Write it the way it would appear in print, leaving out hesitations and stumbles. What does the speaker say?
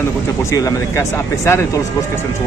Contra el bolsillo de la ama de casa, a pesar de todos los esfuerzos que hacen.